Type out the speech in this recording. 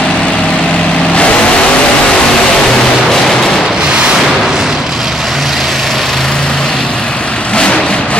(no speech)